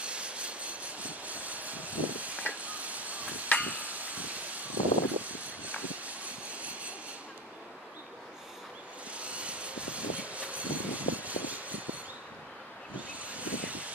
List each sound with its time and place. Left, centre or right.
0.0 s train: right
2.6 s a sound: right
3.6 s vehicle: right
9.1 s vehicle: right
13.2 s vehicle: right